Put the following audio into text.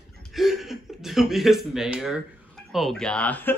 Dubious Mayor. Oh god.